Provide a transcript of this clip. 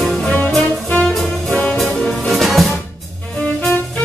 (no speech)